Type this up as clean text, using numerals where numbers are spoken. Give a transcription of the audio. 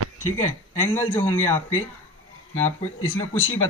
ठीक है। एंगल जो होंगे आपके, मैं आपको इसमें कुछ ही